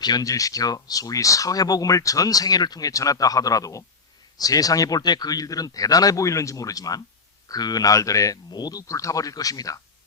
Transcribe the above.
변질시켜 소위 사회복음을 전 생애를 통해 전했다 하더라도 세상이 볼 때 그 일들은 대단해 보이는지 모르지만 그 날들에 모두 불타버릴 것입니다.